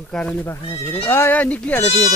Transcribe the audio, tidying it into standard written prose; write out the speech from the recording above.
कारणले बाख्रा धेरै निक्लिहाल्यो त यो।